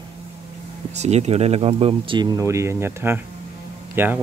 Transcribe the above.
Xin giới thiệu đây là con bơm chìm nội địa Nhật ha. Giá của